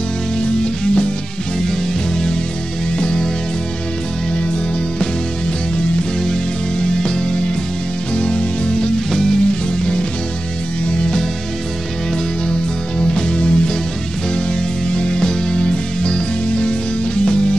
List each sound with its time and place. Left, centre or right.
0.4 s music: left
3.0 s music: left
6.8 s music: centre
9.1 s music: centre
9.5 s music: left
13.0 s music: left
14.9 s music: left